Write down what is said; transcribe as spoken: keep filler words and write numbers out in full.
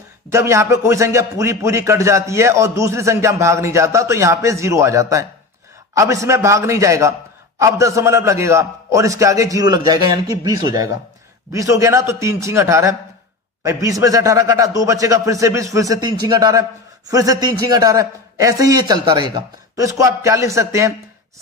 जब यहां पे कोई संख्या पूरी पूरी कट जाती है और दूसरी संख्या में भाग नहीं जाता तो यहां पे जीरो आ जाता है। अब इसमें भाग नहीं जाएगा, अब दशमलव लगेगा और इसके आगे जीरो लग जाएगा, यानी कि बीस हो जाएगा। बीस हो गया ना, तो तीन छिंग अठारह, भाई बीस में से अठारह काटा दो बचेगा, फिर से बीस, फिर से तीन छिंग अठारह, फिर से तीन छिंग अठारह, ऐसे ही ये चलता रहेगा। तो इसको आप क्या लिख सकते हैं,